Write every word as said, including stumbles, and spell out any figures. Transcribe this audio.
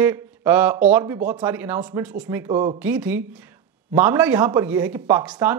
और भी बहुत सारी अनाउंसमेंट्स उसमें की थी। मामला यहां पर यह है कि पाकिस्तान।